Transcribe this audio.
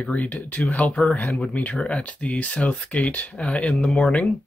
Agreed to help her and would meet her at the south gate in the morning.